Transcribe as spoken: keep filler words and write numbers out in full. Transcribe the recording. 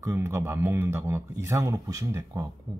맞먹는다거나 그 이상으로 보시면 될 것 같고.